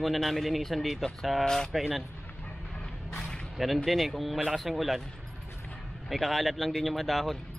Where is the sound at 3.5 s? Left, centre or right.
Centre.